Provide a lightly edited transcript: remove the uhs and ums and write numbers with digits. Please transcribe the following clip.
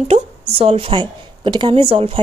জলফাই। গতিকে আমি জলফাই।